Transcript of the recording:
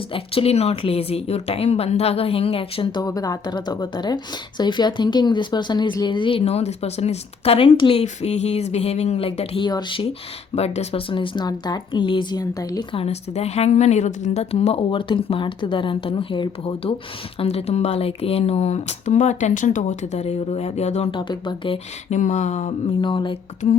Actually not lazy. ಇವ್ರ time ಬಂದಾಗ ಹೆಂಗೆ ಆ್ಯಕ್ಷನ್ ತೊಗೋಬೇಕು, ಆ ಥರ ತೊಗೋತಾರೆ. So if you are thinking this person is lazy, no, this person is currently, if he is behaving like that, he or she, but this person is not that lazy ಅಂತ ಇಲ್ಲಿ ಕಾಣಿಸ್ತಿದೆ. ಹ್ಯಾಂಗ್ಮ್ಯಾನ್ ಇರೋದ್ರಿಂದ ತುಂಬ over think ಮಾಡ್ತಿದ್ದಾರೆ ಅಂತಲೂ ಹೇಳ್ಬಹುದು. ಅಂದರೆ ತುಂಬ ಲೈಕ್ ಏನು ತುಂಬ ಟೆನ್ಷನ್ ತೊಗೋತಿದ್ದಾರೆ ಇವರು ಯಾವುದೋ ಒಂದು ಟಾಪಿಕ್ ಬಗ್ಗೆ. ನಿಮ್ಮ ಲೈಕ್ ತುಂಬ.